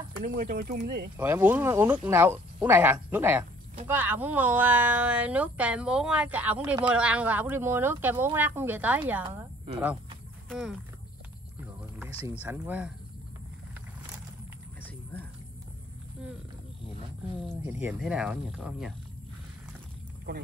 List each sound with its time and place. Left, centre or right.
0.2 s speech: right
1.1 s a woman's voice: centre
11.6 s speech: centre
17.6 s speech: centre